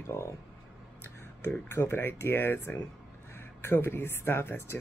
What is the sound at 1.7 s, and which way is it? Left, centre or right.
Speech, left.